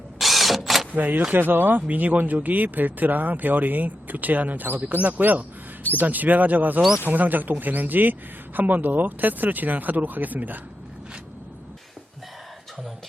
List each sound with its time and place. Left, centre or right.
0.2 s drill: centre
0.9 s speech: right